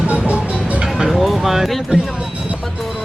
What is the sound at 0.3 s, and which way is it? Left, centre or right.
Music, right.